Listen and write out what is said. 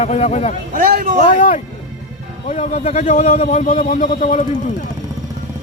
ওই দেখ, ওই দেখ, ওই ওই ওই ওই দেখেছো, ওদের বন্ধ করতে বলো কিন্তু।